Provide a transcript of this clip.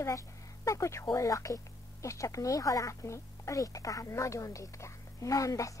Éves, meg hogy hol lakik, és csak néha látni, ritkán. Nagyon ritkán. Nem beszél.